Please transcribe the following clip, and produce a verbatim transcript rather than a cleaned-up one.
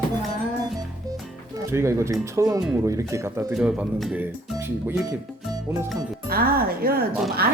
저희가 이거 지금 처음으로 이렇게 갖다 드려봤는데 혹시 뭐 이렇게 오는 사람들 아, 이거 좀.